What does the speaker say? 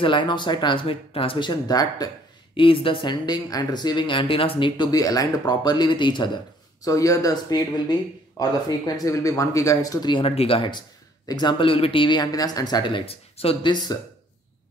A line of sight transmission, that is the sending and receiving antennas need to be aligned properly with each other. So here the speed will be, or the frequency will be 1 gigahertz to 300 gigahertz. Example will be TV antennas and satellites. So this